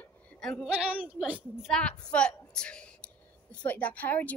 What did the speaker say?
And land with that foot, the foot that powered you.